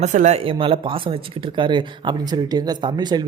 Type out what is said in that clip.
மனசில் என் மேலே பாசம் வச்சுக்கிட்டு இருக்காரு அப்படின்னு சொல்லிட்டு எங்கள் தமிழ் செல்வி.